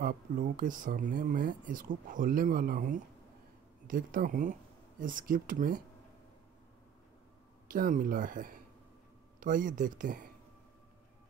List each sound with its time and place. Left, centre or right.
0.0 s speech: right
7.7 s speech: right